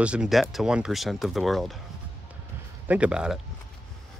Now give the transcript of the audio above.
Is in debt to 1% of the world. Think about it.